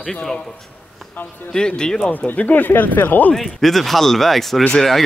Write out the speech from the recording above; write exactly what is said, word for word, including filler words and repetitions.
Det är inte långt bort. Det, det är ju långt bort. Du går åt helt fel håll. Vi är typ halvvägs och du ser redan.